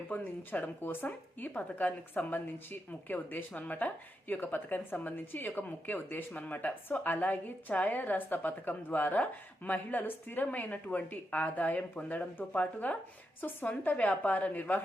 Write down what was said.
పెంపొందించడం కోసం ఈ పథకానికి సంబంధించి ముఖ్య ఉద్దేశం అనమాట. ఈ యొక్క పథకానికి సంబంధించి ఈ యొక్క ముఖ్య ఉద్దేశం అనమాట. సో అలాగే ఛాయారాస్తా పథకం ద్వారా మహిళలు స్థిరమైనటువంటి ఆదాయం పొందడంతో పాటుగా సో సొంత వ్యాపార నిర్వహణ.